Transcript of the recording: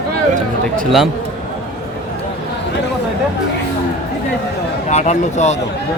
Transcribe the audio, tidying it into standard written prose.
আমরা দেখছিলাম। 58 চাওয়া দাম।